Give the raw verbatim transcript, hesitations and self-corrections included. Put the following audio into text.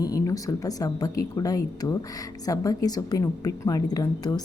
ಇನ್ನು ಸ್ವಲ್ಪ ಸಬ್ಬಕ್ಕಿ ಕೂಡ ಇತ್ತು. ಸಬ್ಬಕ್ಕಿ ಸೊಪ್ಪಿನ ಉಪ್ಪಿಟ್ಟು ಮಾಡಿದ್ರಂತೂ.